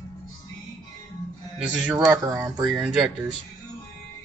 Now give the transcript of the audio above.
This is your rocker arm for your injectors.